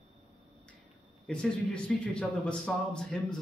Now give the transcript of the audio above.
It says we need to speak to each other with psalms, hymns,